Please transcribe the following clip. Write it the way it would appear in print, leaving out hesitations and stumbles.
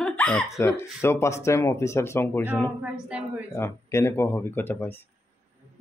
আচ্ছা, so first time official song কৰিছে ন? অ, ফাৰ্ষ্ট টাইম কৰিছোঁ। কেনেকুৱা অভিজ্ঞতা পাইছে?